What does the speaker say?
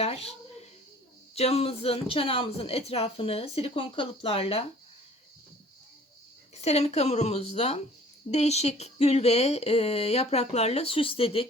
Camımızın, çanağımızın etrafını silikon kalıplarla, seramik hamurumuzla değişik gül ve yapraklarla süsledik.